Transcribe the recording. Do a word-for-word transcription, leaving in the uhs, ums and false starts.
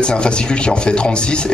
C'est un fascicule qui en fait trente-six.